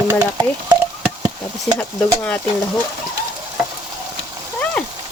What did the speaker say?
Malaki. Tapos yung hotdog ng ating lahok. Ah!